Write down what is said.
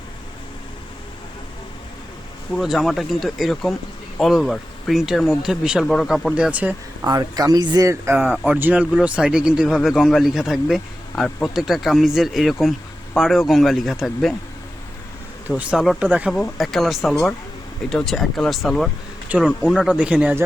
পুরো জামাটা কিন্তু এরকম অল ওভার প্রিন্টের মধ্যে বিশাল বড় কাপড় দেওয়া আছে। আর কামিজের অরিজিনালগুলো সাইডে কিন্তু এভাবে গঙ্গা লেখা থাকবে, আর প্রত্যেকটা কামিজের এরকম পাড়েও গঙ্গা লেখা থাকবে। তো সালোয়ারটা দেখাবো, এক কালার সালোয়ার, এটা হচ্ছে এক কালার সালোয়ার। চলুন ওড়নাটা দেখে নেওয়া যাক।